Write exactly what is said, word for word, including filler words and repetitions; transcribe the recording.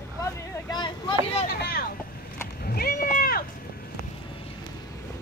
Love you guys. Love you. Get in the house. Get in the house.